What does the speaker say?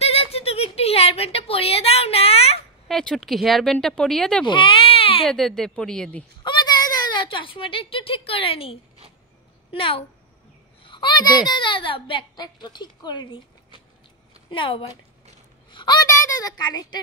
যাচ্ছি, তুমি একটু হেয়ার ব্যান্ডটা পরিয়ে দাও না। এই ছুটকি, হেয়ার ব্যান্ডটা পরিয়ে দেবো? হ্যাঁ। দে দে দে, পরিয়ে দি। ও মা, দাঁড়া দাঁড়া দাঁড়া, চশমাটা একটু ঠিক করে নি। নাও। ও দাদা দাদা, ব্যাগটা একটু ঠিক করে নি। নাও আবার। ও দাদা দাদা, কানেরটা।